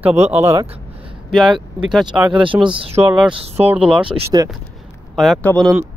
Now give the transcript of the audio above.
Ayakkabı alarak birkaç arkadaşımız şu aralar sordular. İşte ayakkabının